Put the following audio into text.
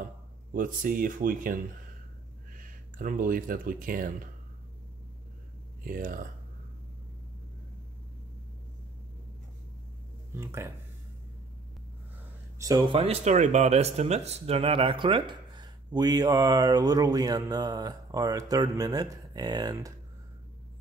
Let's see if we can. I don't believe that we can. Yeah. Okay. So funny story about estimates. They're not accurate. We are literally on our third minute, and